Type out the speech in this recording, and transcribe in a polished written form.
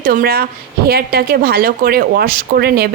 তোমরা হেয়ারটাকে ভালো করে ওয়াশ করে নেবে।